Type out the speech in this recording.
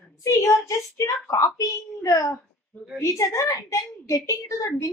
See, you are just copying each other and then getting into that.